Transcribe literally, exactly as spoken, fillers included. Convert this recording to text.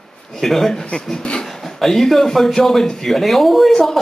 You know? And you go for a job interview and they always ask.